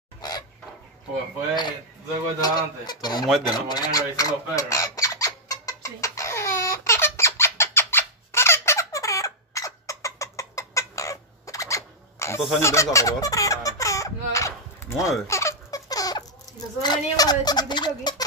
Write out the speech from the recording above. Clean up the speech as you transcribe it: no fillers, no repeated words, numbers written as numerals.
Pues fue, ¿tú te acuerdas antes? Esto no muerde, ¿no? Se ponían a revisar los perros. Sí. ¿Cuántos años tiene esa foto ahora? 9. 9. Nosotros veníamos de chiquitico aquí.